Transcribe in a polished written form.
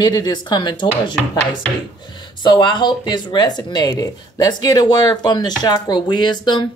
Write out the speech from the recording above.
Is coming towards you, Pisces. So I hope this resonated. Let's get a word from the chakra wisdom.